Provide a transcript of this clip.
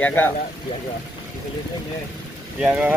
ยกแล้ว เปียกแล้ว เปียกแล้ว.